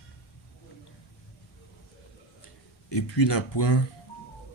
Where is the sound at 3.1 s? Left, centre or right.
Left.